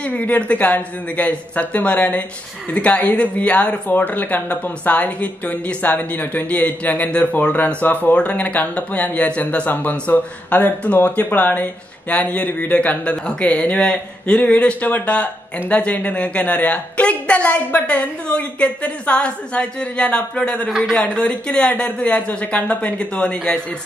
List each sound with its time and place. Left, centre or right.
0.0 s a woman's voice: centre